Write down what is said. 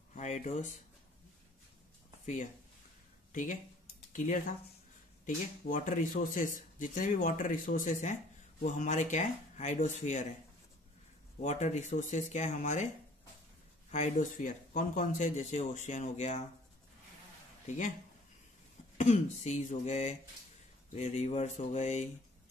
Hydrosphere, ठीक है, clear था, ठीक है। वाटर रिसोर्सेस, जितने भी वाटर रिसोर्सेस हैं वो हमारे क्या है, हाइड्रोस्फीयर है। वाटर रिसोर्सेस क्या है हमारे, हाइड्रोस्फीयर। कौन कौन से, जैसे ओशियन हो गया, ठीक है, सीज हो गए, रिवर्स हो गए,